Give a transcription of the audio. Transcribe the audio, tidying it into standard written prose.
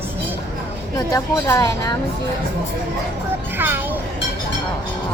หนูจะพูดอะไรนะเมื่อกี้ พูดไทย อ๋อ